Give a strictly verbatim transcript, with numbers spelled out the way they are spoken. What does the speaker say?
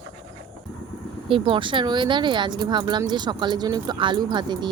এই বর্ষার ওয়েদারে আজকে ভাবলাম যে সকালের জন্য একটু আলু ভাতে দিই।